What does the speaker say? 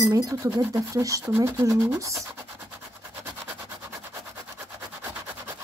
Tomato to get the fresh tomato juice.